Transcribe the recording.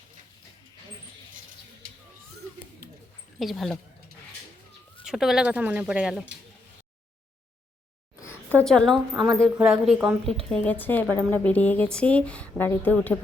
বেশ ভালো, ছোটোবেলার কথা মনে পড়ে গেল। তো চলো, আমাদের ঘোরাঘুরি কমপ্লিট হয়ে গেছে, এবার আমরা বেরিয়ে গেছি, গাড়িতে উঠে।